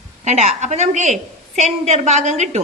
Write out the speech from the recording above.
കണ്ട? അപ്പൊ നമുക്ക് സെന്റർ ഭാഗം കിട്ടും.